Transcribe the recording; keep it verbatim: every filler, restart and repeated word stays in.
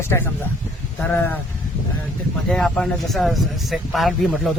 आहे समजा, तर अ, ते- म्हणजे आपण जसं पार्ट बी म्हटलं होतं.